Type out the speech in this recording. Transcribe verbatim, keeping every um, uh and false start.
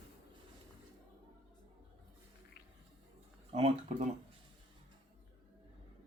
Aman kıpırdama.